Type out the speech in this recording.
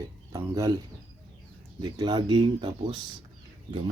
Tanggal. Declogging tapos.